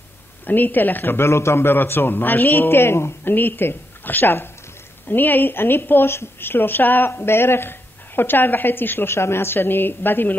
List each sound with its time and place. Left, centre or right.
0.5 s a man's voice: left
3.3 s a man's voice: left